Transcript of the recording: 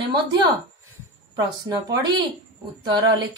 ମଧ୍ୟ ପ୍ରଶ୍ନ ପଢି ଉତ୍ତର ଲେଖି।